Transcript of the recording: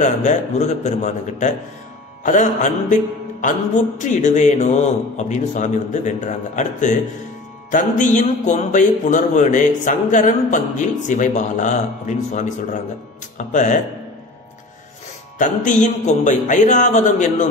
முருகப்பெருமானுகிட்ட. அதான் அன்புற்று இடுவேனோ அப்படின்னு சுவாமி வந்து வென்றாங்க. அடுத்து தந்தியின் கொம்பை புணர்வேனே சங்கரன் பங்கில் சிவைபாலா அப்படின்னு சுவாமி சொல்றாங்க. அப்ப தந்தியின் கொம்பை ஐராவதம் என்னும்